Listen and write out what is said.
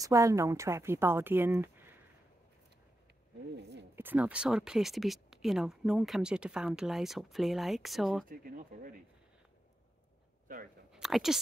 It's well known to everybody, and it's not the sort of place to be, you know, no one comes here to vandalise, hopefully, like, so. It's taking off already. Sorry, I just